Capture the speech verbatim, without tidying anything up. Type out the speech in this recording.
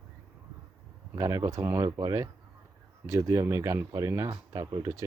গানের কথা মনে পড়ে, যদিও আমি গান পারি না, তারপর একটু।